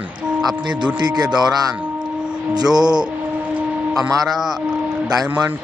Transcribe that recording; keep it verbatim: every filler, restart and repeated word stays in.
अपनी ड्यूटी के दौरान जो हमारा डायमंड।